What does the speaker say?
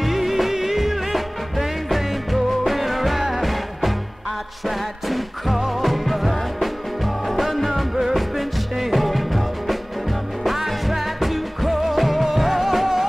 Feeling things ain't going right. I tried to call, but the number's been changed. I tried to call.